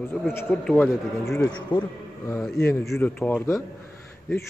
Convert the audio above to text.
Bu chuqur tualet ekan, juda chuqur, eni juda torda.